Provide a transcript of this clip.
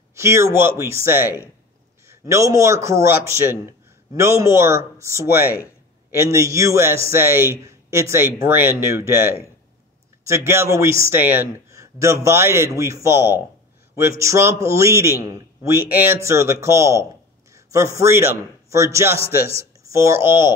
Hear what we say. No more corruption, no more sway. In the USA, it's a brand new day. Together we stand, divided we fall. With Trump leading, we answer the call. For freedom, for justice, for all.